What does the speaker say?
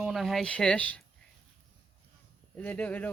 মনে হয় শেষ। এটা।